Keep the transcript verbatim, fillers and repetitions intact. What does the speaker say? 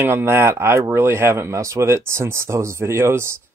On that, I really haven't messed with it since those videos.